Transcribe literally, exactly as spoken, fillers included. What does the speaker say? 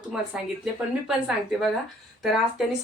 तुम्हाला सांगितले, पण मी पण सांगते बघा. तर आज त्यांनी.